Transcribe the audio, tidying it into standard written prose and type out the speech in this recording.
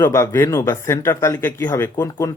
বা ভেন্যু বা সেন্টার তালিকা কি হবে, কোন কোন